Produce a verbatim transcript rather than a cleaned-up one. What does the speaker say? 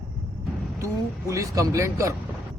तू police complaint कर.